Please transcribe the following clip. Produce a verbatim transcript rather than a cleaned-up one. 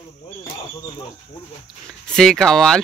Sí, cabal.